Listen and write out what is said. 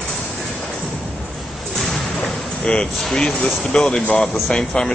Good. Squeeze the stability ball at the same time.